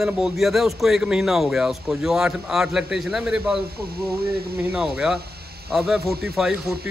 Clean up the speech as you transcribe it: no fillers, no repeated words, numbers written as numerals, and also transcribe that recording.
दिन बोल दिया था उसको, एक महीना हो गया उसको, जो 8 लैक्टेशन है मेरे पास, उसको एक महीना हो गया। अब है 45, 40।